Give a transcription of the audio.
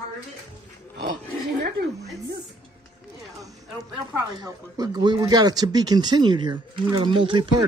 There's another one. Look. Yeah, it'll probably help with. We got it to be continued here. We got a multi-part.